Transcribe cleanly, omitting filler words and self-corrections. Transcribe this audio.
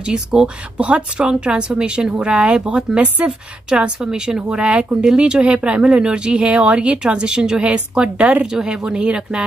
को बहुत strong transformation हो रहा है, बहुत मैसिव ट्रांसफॉर्मेशन हो रहा है। कुंडलिनी जो है प्राइमल एनर्जी है और ये ट्रांजिशन जो है इसका डर जो है वो नहीं रखना।